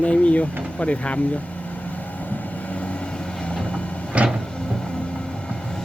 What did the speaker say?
ในมีอยู่พอได้ทำอยู่